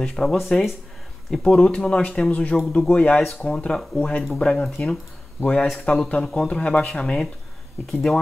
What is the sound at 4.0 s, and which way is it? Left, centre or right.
Speech, left.